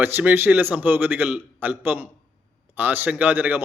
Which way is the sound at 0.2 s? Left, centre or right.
Right.